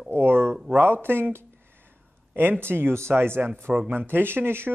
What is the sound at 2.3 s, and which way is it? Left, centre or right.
Speech, right.